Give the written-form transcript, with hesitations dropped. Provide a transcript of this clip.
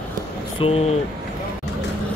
So.